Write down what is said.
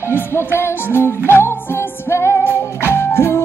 Jest potężny w mocy swej.